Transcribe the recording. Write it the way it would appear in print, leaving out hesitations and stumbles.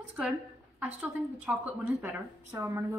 It's good. I still think the chocolate one is better, so I'm gonna go.